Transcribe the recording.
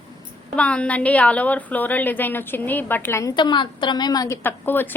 బాగుందండి. All over floral design వచ్చింది. But length మాత్రమే మనకి తక్కువ వచ్చే.